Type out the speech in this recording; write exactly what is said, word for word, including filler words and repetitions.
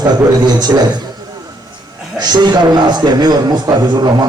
করে দিয়েছিলেন। সেই কারণে আজকে মেয়র মোস্তাফিজুর রহমান।